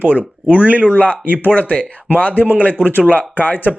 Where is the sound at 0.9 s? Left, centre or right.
Left.